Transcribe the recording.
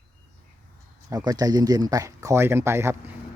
เราก็ใจเย็นๆไปคอยกันไปครับ